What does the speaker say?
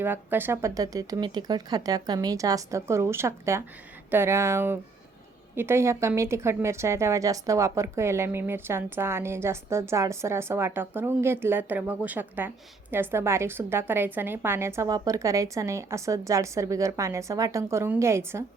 किंवा कशा पद्धतीने तुम्ही तिखट खात्या कमी जास्त करू शकता. तर इथं ह्या कमी तिखट मिरच्या आहे तेव्हा जास्त वापर केला मी मिरच्यांचा आणि जास्त जाडसर असं वाटण करून घेतलं. तर बघू शकता, जास्त बारीकसुद्धा करायचं नाही, पाण्याचा वापर करायचा नाही, असंच जाडसर बिगर पाण्याचं वाटण करून घ्यायचं.